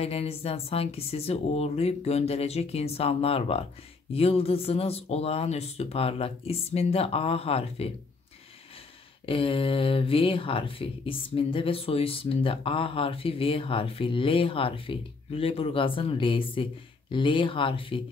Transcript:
Ailenizden sanki sizi uğurlayıp gönderecek insanlar var. Yıldızınız olağanüstü parlak. İsminde A harfi, V harfi isminde ve soy isminde A harfi, V harfi, L harfi, Lüleburgaz'ın L'si, L harfi.